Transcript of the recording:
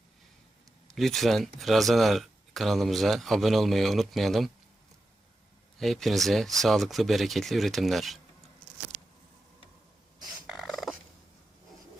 Lütfen Razaner kanalımıza abone olmayı unutmayalım. Hepinize sağlıklı, bereketli üretimler.